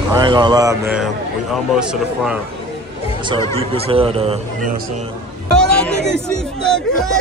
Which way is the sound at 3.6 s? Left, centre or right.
Right.